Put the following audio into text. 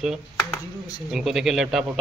इनको देखिए लैपटॉप।